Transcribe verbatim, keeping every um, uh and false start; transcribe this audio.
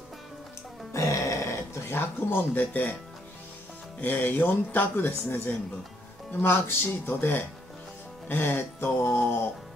えー、っとひゃく問出て、えー、よん択ですね、全部。マークシートで、えー、っと。